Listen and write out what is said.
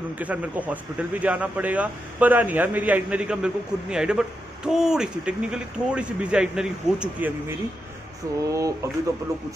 उनके साथ मेरे को हॉस्पिटल भी जाना पड़ेगा। पता नहीं यार मेरी आइटनरी का मेरे को खुद नहीं आइडिया, बट थोड़ी सी टेक्निकली थोड़ी सी बिजी आइटनरी हो चुकी है अभी मेरी। सो अभी तो अपन लोग कुछ।